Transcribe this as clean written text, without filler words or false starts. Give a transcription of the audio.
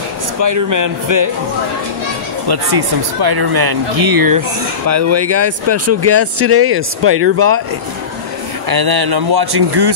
Spider-Man fit. Let's see some Spider-Man gear. By the way, guys, special guest today is Spiderbot. And then I'm watching Goose.